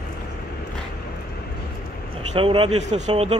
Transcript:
A šta uradio ste sa ovo drvo?